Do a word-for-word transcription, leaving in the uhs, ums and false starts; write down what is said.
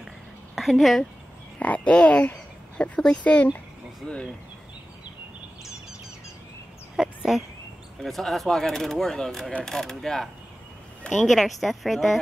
I know. Right there. Hopefully soon. We'll see. Hope so. I gotta, that's why I gotta go to work though. I gotta talk to the guy. And get our stuff for the